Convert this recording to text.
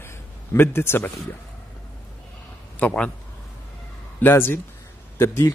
مدة 7 أيام. طبعا لازم تبديل.